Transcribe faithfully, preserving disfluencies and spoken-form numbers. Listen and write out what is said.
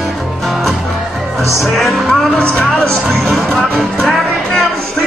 I said, Mama's got a squeeze, but Daddy never.